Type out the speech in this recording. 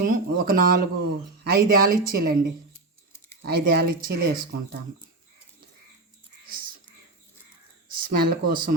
ఒక 4-5 యాలచ్చిలండి, 5 యాలచ్చీలు వేసుకుంటాము స్మెల్ కోసం.